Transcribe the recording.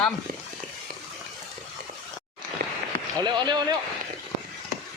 เอาเร็วเอาเร็วเอาเร็ว